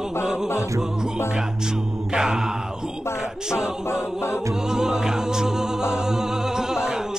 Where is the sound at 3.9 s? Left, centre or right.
Left.